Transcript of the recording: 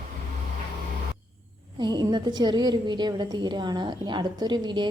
ഇന്നത്തെ ചെറിയൊരു വീഡിയോ ഇവിടെ തീരുകയാണ്. ഇനി അടുത്തൊരു വീഡിയോ.